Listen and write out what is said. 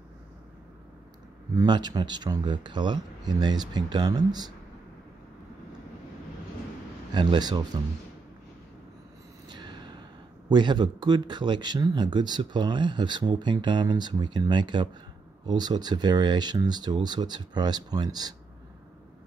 Much, much stronger colour in these pink diamonds and less of them. We have a good collection, a good supply of small pink diamonds, and we can make up all sorts of variations to all sorts of price points.